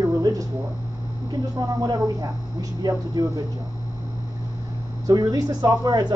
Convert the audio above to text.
A religious war. We can just run on whatever we have. We should be able to do a good job. So we released the software. It's